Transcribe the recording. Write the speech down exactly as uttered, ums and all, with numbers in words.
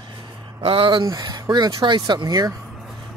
Um, we're gonna try something here.